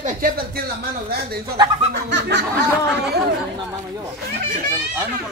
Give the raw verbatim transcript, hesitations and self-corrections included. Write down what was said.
Chepe tiene la mano grande, y solo. Una mano yo.